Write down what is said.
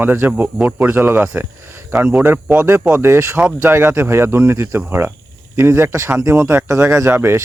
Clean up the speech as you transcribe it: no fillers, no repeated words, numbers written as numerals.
আমাদের যে বোর্ড পরিচালক আছে, কারণ বোর্ডের পদে পদে সব জায়গাতে ভাইয়া দুর্নীতিতে ভরা। তিনি যে একটা শান্তিমতো একটা জায়গায় যাবে।